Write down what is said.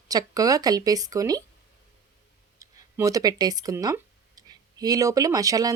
చక్కగా కలిపేసుకొని మూత పెట్టేసుకుందాం. ఈ లోపల మసాలా.